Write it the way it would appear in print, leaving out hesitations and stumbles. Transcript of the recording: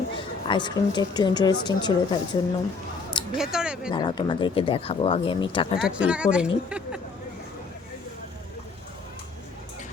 আইসক্রিমটা একটু ইন্টারেস্টিং ছিল, তাই জন্য। ভেতরে। দাঁড়াও, তোমাদেরকে দেখাবো, আগে আমি টাকাটা পে করে নিই।